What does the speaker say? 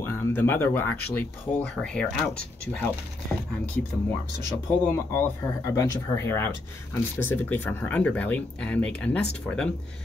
The mother will actually pull her hair out to help keep them warm. So she'll pull them a bunch of her hair out, specifically from her underbelly, and make a nest for them.